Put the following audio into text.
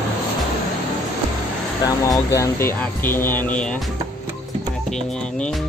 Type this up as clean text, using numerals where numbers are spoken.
Kita mau ganti akinya nih ya. Akinya ini.